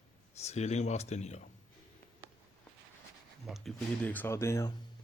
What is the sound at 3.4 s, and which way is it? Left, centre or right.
Speech, centre.